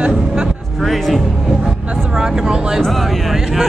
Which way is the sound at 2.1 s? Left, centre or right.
Centre.